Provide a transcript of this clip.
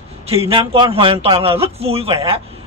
Thì Nam Quan hoàn toàn là rất vui vẻ.